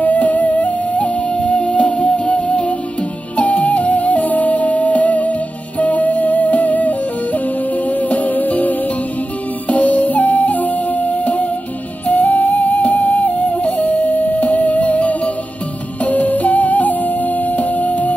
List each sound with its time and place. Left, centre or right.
0.0 s music: left
3.3 s music: left